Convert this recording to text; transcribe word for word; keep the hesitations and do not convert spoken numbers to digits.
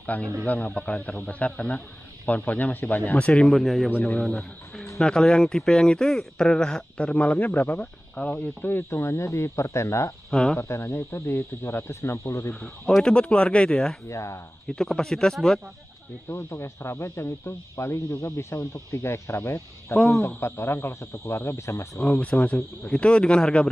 Angin juga nggak bakalan terlalu besar karena pohon-pohonnya masih banyak. Masih rimbun ya, iya benar-benar. Nah, kalau yang tipe yang itu per, per malamnya berapa, Pak? Kalau itu hitungannya di per tenda, Hah? Per tendanya itu di tujuh ratus enam puluh ribu. Oh, itu buat keluarga itu ya? Iya. Itu kapasitas buat? Itu untuk extra bed yang itu paling juga bisa untuk tiga extra bed, tapi Oh. untuk empat orang kalau satu keluarga bisa masuk. Oh, bisa masuk. Itu dengan harga berapa?